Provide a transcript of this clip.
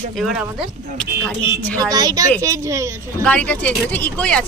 এবার আমাদের গাড়ি ছাড়বে। গাড়িটা চেঞ্জ হয়ে গেছে। গাড়িটা চেঞ্জ হয়েছে, ইকোই আছে।